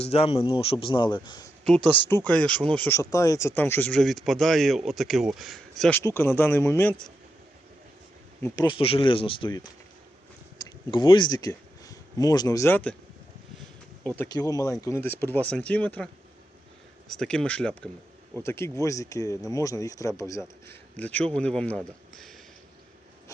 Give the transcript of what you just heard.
Гвоздями, ну, щоб знали. Тут стукаєш, воно все шатається, там щось вже відпадає, отаке. Во. Ця штука на даний момент, ну, просто железно стоїть. Гвоздики можна взяти отакі го маленькі, вони десь по 2 см з такими шляпками. Отакі гвоздики не можна, їх треба взяти. Для чого вони вам треба?